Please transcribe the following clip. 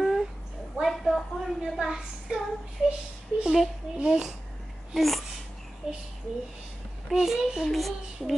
The wiper on the bus goes swish, swish, swish, swish, swish, swish, swish.